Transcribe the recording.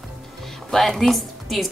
But these